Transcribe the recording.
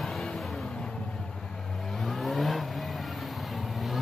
(no speech)